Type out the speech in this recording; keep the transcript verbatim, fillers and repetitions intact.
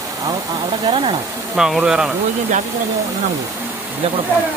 അവിടെ കയറാനാണോ? ആ, അങ്ങോട്ട് കയറാനാണ്. ബാക്കിൽ കൂടെ അങ്ങനെ പോകും, ഇതിലെ കൂടെ പോകാം.